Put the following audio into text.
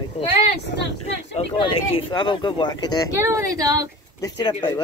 Go on. Oh, go on then, Keith. Have a good whack at it. Get on it, dog. Lift it up, I will.